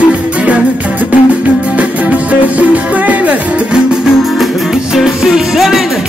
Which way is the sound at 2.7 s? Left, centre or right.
Right.